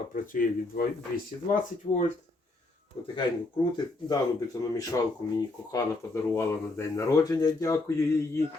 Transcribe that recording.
Працює від 220 вольт. Потихеньку крутить. Дану бетономішалку мені кохана подарувала на день народження, дякую їй.